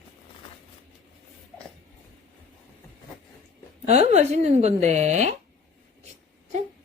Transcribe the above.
아, 맛있는 건데. 짠.